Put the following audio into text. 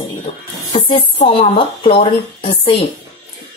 ചെയ്തു. സിസ് ഫോം ആകുമ്പോൾ chlorine same.